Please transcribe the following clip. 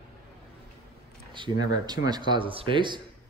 So you never have too much closet space.